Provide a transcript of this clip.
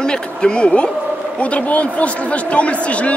ما يقدموهم وضربوهم في وسط فاش داهم للسجن.